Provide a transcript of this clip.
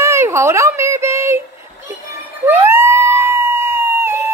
Hold on, Mary B. Woo!